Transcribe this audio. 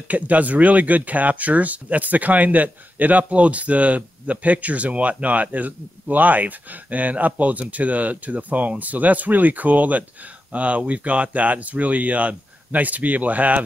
It does really good captures. That's the kind that it uploads the pictures and whatnot live and uploads them to the phone. So that's really cool that we've got that. It's really nice to be able to have.